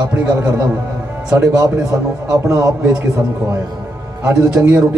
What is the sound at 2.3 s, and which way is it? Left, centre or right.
Speech, right.